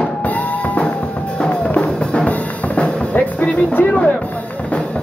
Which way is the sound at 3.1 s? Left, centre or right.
Left.